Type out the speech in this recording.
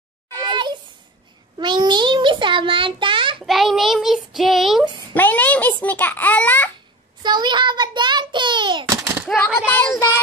Guys, my name is Samantha. My name is James. My name is Micaela. So we have a dentist. Crocodile.